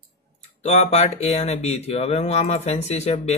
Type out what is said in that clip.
તો આ પાર્ટ એ અને બી થયો. હવે હું આમાં ફેન્સી શેપ બે.